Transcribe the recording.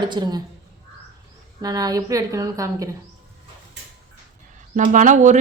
அடிச்சிருங்க. நான் எப்படி அடிக்கணும்னு காமிக்கிறேன். நம்ம ஆனால் ஒரு